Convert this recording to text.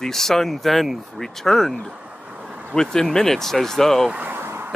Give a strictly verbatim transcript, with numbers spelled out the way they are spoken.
The sun then returned within minutes as though